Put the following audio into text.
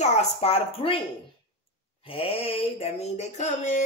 Saw a spot of green. Hey, that means they coming.